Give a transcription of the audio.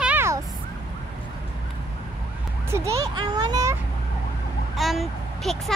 House. Today I wanna pick some.